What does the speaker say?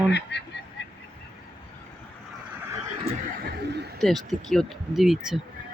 Теж такі от, дивіться.